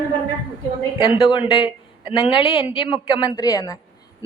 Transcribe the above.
എന്തുകൊണ്ട്? നിങ്ങൾ എന്റെ മുഖ്യമന്ത്രിയാണ്.